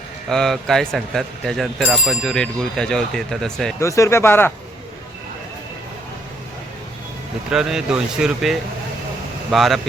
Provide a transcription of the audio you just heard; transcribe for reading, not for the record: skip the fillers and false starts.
काय सांगतात, त्याच्यानंतर आपण जो रेट बोलू त्याच्यावरती येतात असं आहे. 200 रुपये 12. मित्रांनो, हे 200 रुपये 12.